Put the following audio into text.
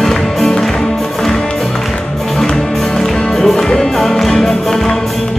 Eu fui na mina tomar um.